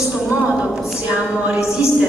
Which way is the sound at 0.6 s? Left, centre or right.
Centre.